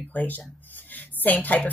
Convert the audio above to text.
Equation. Same type of